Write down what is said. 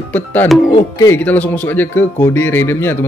Cepetan. Oke, kita langsung masuk aja ke kode redeemnya teman.